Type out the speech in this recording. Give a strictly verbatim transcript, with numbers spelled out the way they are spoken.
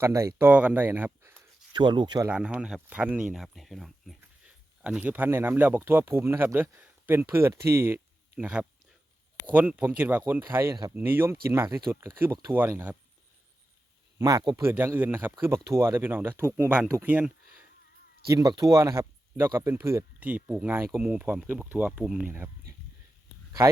กันได้ต่อกันได้นะครับ ชั่วลูกชั่วหลานเฮานะครับ พันธุ์นี้นะครับนี่พี่น้องนี่ อันนี้คือพันธุ์แนะนำแล้วบักทั่วภูมินะครับเด้อเป็นพืชที่นะครับ คนผมคิดว่าคนไทยนะครับ นิยมกินมากที่สุดก็คือบักทั่วนี่นะครับ มากกว่าพืชอย่างอื่นนะครับ คือบักทั่วเด้อพี่น้องเด้อทุกหมู่บ้านทุกเฮียน กินบักทั่วนะครับแล้วก็เป็นพืชที่ปลูกง่ายกว่าหมู่พร้อมคือบักทั่วพุ่มนี่นะครับ